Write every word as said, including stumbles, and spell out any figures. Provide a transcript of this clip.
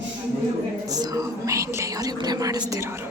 So mainly ಇವರಿಬ್ಬರೇ ಮಾಡಿಸ್ತಿರೋರು.